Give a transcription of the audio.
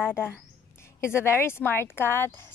He's a very smart cat.